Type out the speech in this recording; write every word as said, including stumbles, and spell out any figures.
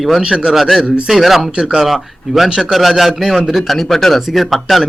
யுவன் சங்கர் ராஜா இசை வேற அமைச்சிருக்காராம். யுவன் சங்கர் ராஜாவுக்குனே வந்துட்டு தனிப்பட்ட ரசிகர் பட்டாளமே.